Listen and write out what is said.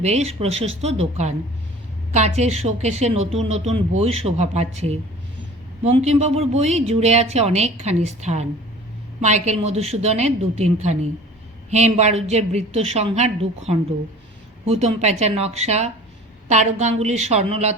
বেশ প্রশস্ত দোকান। কাচের শোকেসে নতুন নতুন বই শোভা পাচ্ছে। বঙ্কিমবাবুর বই জুড়ে আছে অনেকখানি স্থান। মাইকেল মধুসূদনের দু তিনখানি, হেম বাড়ুজ্যের বৃত্ত সংহার দুখণ্ড, হুতোম প্যাঁচার নকশা, তারক গাঙ্গুলির স্বর্ণলতা।